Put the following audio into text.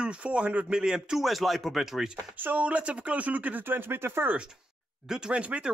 400 mAh 2S LiPo batteries. So let's have a closer look at the transmitter first. The transmitter